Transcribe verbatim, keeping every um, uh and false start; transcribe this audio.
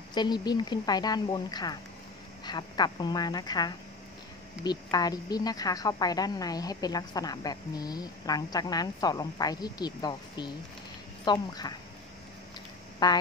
เส้นริบบิ้นขึ้นไปด้านบนค่ะ พับกลับลงมานะคะ บิดปลายริบบิ้นนะคะ เข้าไปด้านในให้เป็นลักษณะแบบนี้ หลังจากนั้นสอดลงไปที่กลีบดอกสี ส้มค่ะ ปลาย